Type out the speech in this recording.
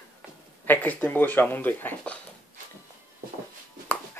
Hai, creștem roșu amândoi, hai.